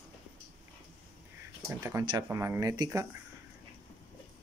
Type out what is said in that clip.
Cuenta con chapa magnética.